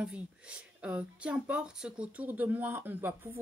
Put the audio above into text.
Envie. Qu'importe ce qu'autour de moi on va pouvoir.